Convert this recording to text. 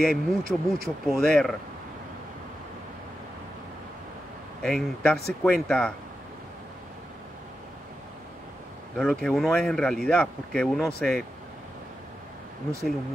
Y hay mucho, mucho poder en darse cuenta de lo que uno es en realidad, porque uno se ilumina.